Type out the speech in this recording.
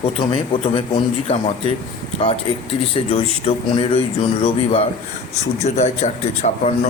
প্রথমে পঞ্জিকা মতে আজ 31শে জ্যৈষ্ঠ 15ই জুন রবিবার, সূর্যোদয় 4:56,